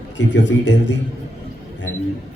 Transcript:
Keep your feet healthy and.